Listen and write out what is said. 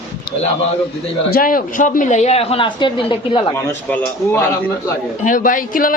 যাই হোক, সব মিলাইয়া এখন আজকের দিনটা কিলা লাগে? মানুষ ভালা। খুব আরাম লাগে। হ্যাঁ ভাই, কিলা।